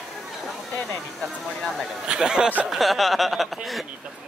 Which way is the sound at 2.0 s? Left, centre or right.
Centre.